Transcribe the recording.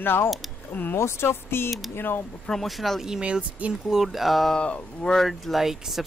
Now most of the promotional emails include words like